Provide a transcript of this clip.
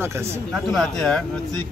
Natuna te.